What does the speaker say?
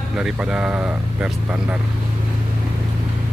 Daripada per standar.